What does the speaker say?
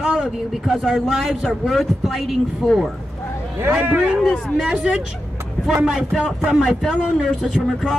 All of you, because our lives are worth fighting for. I bring this message from my fellow nurses from across.